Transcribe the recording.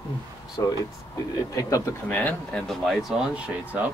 So it picked up the command and the lights on, shades up.